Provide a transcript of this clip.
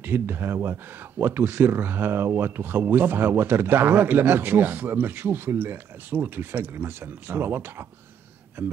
تهدها وتثرها وتخوفها وتردعها. حضرتك لما تشوف يعني. سورة الفجر مثلا، صورة واضحة. أما.